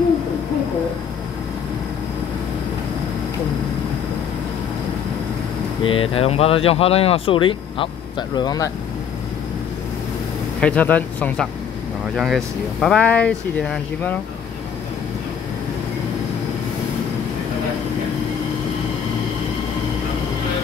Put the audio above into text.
请配合。耶，台东发车线花东1号树林，好，在瑞芳站开车灯送上，然后将可以使用。拜拜，7:37喽。